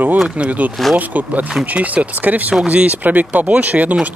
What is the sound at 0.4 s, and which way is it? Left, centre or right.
Speech, right.